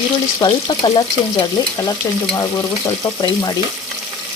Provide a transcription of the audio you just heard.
ಈರುಳ್ಳಿ ಸ್ವಲ್ಪ colour change ಆಗಲಿ, ಕಲರ್ ಚೇಂಜ್ ಆಗೋವರೆಗೂ ಸ್ವಲ್ಪ ಫ್ರೈ ಮಾಡಿ.